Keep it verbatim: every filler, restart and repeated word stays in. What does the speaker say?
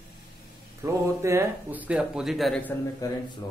Flow होते हैं उसके अपोजिट डायरेक्शन में करंट फ्लो।